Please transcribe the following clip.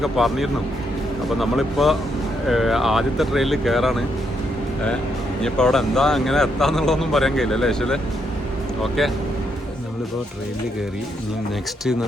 പറഞ്ഞിരുന്നു. അപ്പോൾ നമ്മളിപ്പോൾ ആദ്യത്തെ ട്രെയിനിൽ കയറാണ്. ഇനിയിപ്പോൾ അവിടെ എന്താ അങ്ങനെ എത്താന്നുള്ളതൊന്നും പറയാൻ കഴിയില്ല അല്ലേ ശരി? ഓക്കെ, നമ്മളിപ്പോൾ ട്രെയിനിൽ കയറി. ഇനി നെക്സ്റ്റ്.